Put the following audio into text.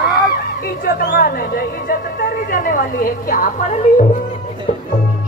इज्जत माने जाए, इज्जत तेरी जाने वाली है, क्या पढ़ ली?